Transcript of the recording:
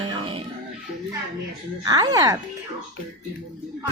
আয়াত।